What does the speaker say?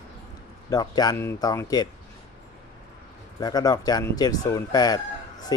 ดอกจันตอง7แล้วก็ดอกจัน708